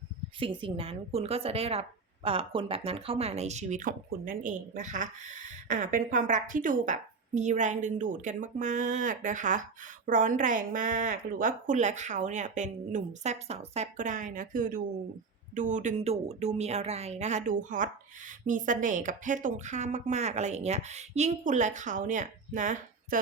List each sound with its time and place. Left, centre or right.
0.3 s a woman's voice: centre